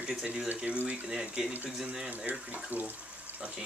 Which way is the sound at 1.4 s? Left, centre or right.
Centre.